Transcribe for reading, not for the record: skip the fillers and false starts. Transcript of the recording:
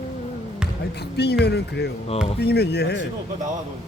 아니 박빙이면은 그래요. 어. 박빙이면 이해해. 진호 그거 나와 너.